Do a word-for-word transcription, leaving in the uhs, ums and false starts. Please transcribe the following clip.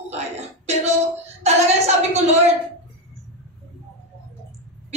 Kaya. Pero talagang sabi ko, Lord,